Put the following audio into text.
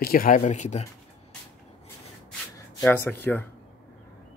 Que raiva, né, que dá. Essa aqui, ó.